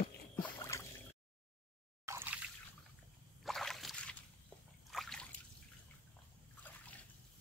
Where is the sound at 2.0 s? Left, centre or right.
Centre.